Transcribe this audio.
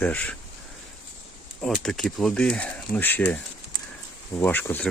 Теж от такі плоди, ну ще важко.